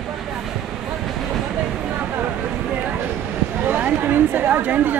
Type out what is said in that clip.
Giant twins Jayanti.